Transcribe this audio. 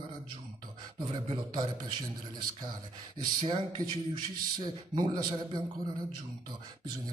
Raggiunto. Dovrebbe lottare per scendere le scale e se anche ci riuscisse nulla sarebbe ancora raggiunto. Bisognerebbe